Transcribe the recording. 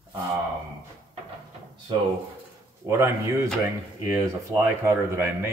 So what I'm using is a fly cutter that I